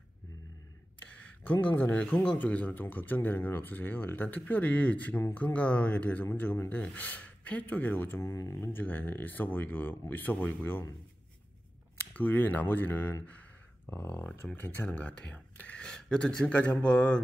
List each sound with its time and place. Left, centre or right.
1.4 s speech: left
8.2 s speech: left
8.5 s speech: left
12.1 s speech: left
14.3 s speech: left
14.9 s speech: centre